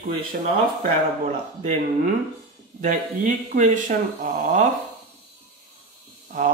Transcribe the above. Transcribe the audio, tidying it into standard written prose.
Equation of parabola. Then the equation of